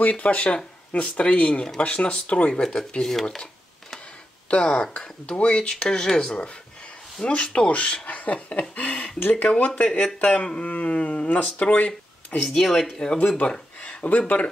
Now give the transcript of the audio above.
Будет ваше настроение, ваш настрой в этот период? Так, двоечка жезлов. Ну что ж, для кого-то это настрой сделать выбор. Выбор.